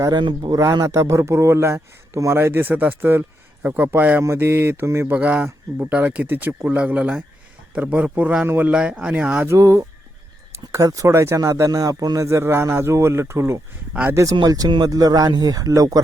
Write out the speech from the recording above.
कारण रान आता भरपूर ओलं आहे, तुम्हालाही दिसत असतं का पायामध्ये तुम्ही बघा बुटाला किती चिक्कू लागलेला आहे. तर भरपूर रान वल्लं आहे आणि आजू खत सोडायच्या नादानं आपण जर रान आजू वल्लं ठेवलो, आधीच मल्चिंगमधलं रान हे लवकर.